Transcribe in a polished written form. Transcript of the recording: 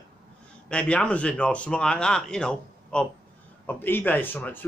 Maybe Amazon or something like that, you know, or eBay or something.